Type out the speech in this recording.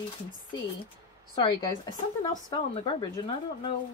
You can see. Sorry guys, something else fell in the garbage and I don't know.